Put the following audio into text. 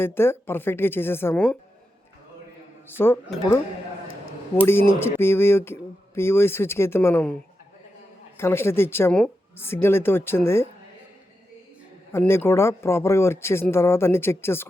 అయితే పర్ఫెక్ట్గా చేసేసాము. సో ఇప్పుడు ఓడిఈ నుంచి పీఓఈ స్విచ్కి అయితే మనం కనెక్షన్ అయితే ఇచ్చాము. సిగ్నల్ అయితే వచ్చింది. అన్నీ కూడా ప్రాపర్గా వర్క్ చేసిన తర్వాత అన్నీ చెక్ చేసుకు.